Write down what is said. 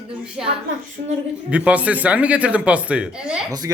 Şu an. Fatma şunları götür. Bir pastayı sen mi getirdin pastayı? Evet. Nasıl?